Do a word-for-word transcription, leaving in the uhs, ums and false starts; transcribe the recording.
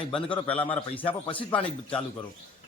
બંધ કરો, પહેલાં મારા પૈસા આપો, પછી જ પાણી ચાલુ કરો.